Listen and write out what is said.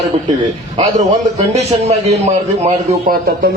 ಬಿಟ್ಟಿವಿ. ಆದ್ರೆ ಒಂದು ಕಂಡೀಷನ್ ಮ್ಯಾಗ ಏನ್ ಮಾಡಿದಿವಪ್ಪ ಅಂತಂದ್ರೆ.